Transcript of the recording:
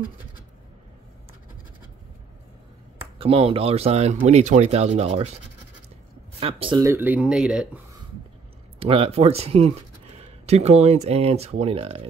Come on, dollar sign. We need $20,000. Absolutely need it. All right, 14, 2 coins, and 29.